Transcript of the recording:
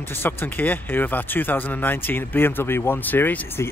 To Stockton Kia, here with our 2019 BMW 1 Series. It's the